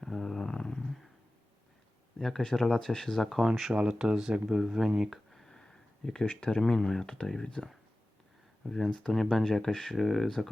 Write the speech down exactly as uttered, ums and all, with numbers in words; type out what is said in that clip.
Jakaś relacja się zakończy, ale to jest jakby wynik jakiegoś terminu, ja tutaj widzę. Więc to nie będzie jakaś